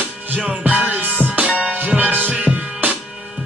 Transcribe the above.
Young Chris, Young G.